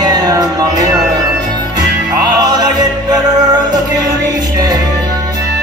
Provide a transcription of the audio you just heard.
In the mirror, 'cause I get better looking each day.